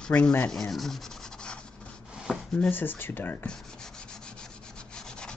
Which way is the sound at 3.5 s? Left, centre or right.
Centre.